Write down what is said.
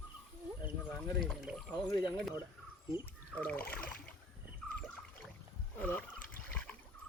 അങ്ങോട്ട് ഇരിക്കണ്ടോ? അങ്ങോട്ട്, അവിടെ അവിടെ. അതാ.